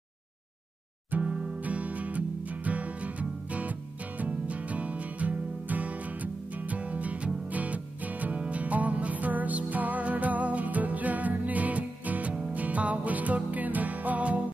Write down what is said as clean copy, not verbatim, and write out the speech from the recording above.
On the first part of the journey, I was looking at all.